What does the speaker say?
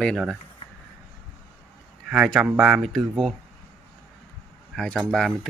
Lên rồi đây. 234V. 234.